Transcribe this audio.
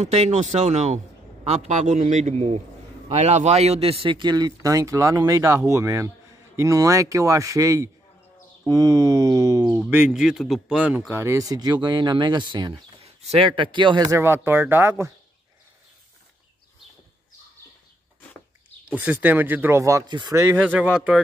Não tem noção não. Apagou no meio do morro. Aí lá vai eu descer aquele tanque lá no meio da rua mesmo. E não é que eu achei o bendito do pano, cara. Esse dia eu ganhei na Mega Sena. Certo? Aqui é o reservatório d'água. O sistema de hidrovácuo de freio e o reservatório.